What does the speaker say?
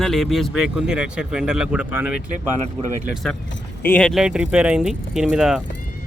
ABS brake ఉంది. Right side ఫెండర్లకు కూడా పాన పెట్టలేదు, బానట్ కూడా పెట్టలేదు సార్. ఈ head light repair అయింది. దీని మీద.